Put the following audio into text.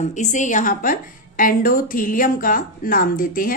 इसे यहाँ पर एंडोथीलियम का नाम देते हैं।